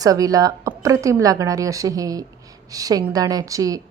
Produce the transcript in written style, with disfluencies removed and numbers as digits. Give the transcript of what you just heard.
चवीला अप्रतिम लागणारी अशी ही शेंगदाण्याची.